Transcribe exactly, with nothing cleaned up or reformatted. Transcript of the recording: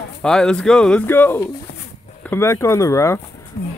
All right, let's go. Let's go. Come back on the round.